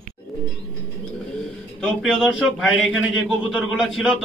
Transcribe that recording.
তো প্রিয় দর্শক, ভাইয়ের এখানে যে কবুতরগুলো ছিল, তো